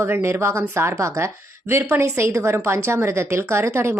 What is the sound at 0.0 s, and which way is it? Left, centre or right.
Speech, right.